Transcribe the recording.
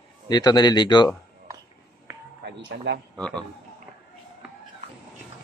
Dito naliligo. Palitan lang. Oo.